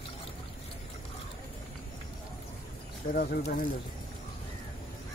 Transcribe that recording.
1300 रुपया मिल।